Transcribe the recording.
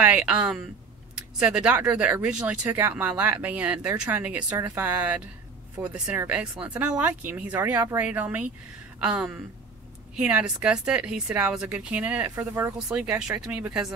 So the doctor that originally took out my Lapband, they're trying to get certified for the Center of Excellence, and I like him. He's already operated on me. He and I discussed it. He said I was a good candidate for the vertical sleeve gastrectomy because